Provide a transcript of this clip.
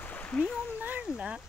Miyomlarla.